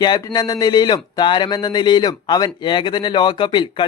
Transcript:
Captain എന്ന നിലയിലും താരമെന്ന നിലയിലും അവൻ ഏകദിന ലോകകപ്പിൽ.